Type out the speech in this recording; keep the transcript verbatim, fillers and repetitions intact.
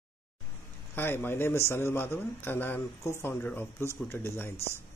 Hi, my name is Sanil Madhavan and I am co-founder of Blue Scooter Designs.